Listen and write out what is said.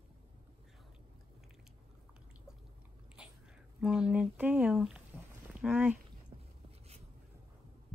もう寝てよ。はい。